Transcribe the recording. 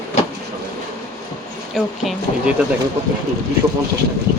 ওকে। এই যেটা দেখেন কত সুন্দর, 250 টাকা।